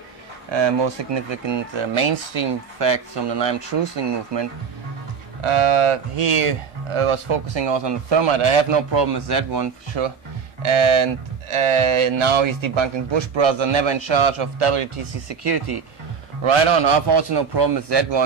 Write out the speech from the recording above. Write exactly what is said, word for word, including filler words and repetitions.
Uh, most significant uh, mainstream facts from the Nine Truthing movement. Uh, he uh, was focusing also on the thermite. I have no problem with that one for sure. And uh, now he's debunking Bush brother, never in charge of W T C security. Right on. I have also no problem with that one.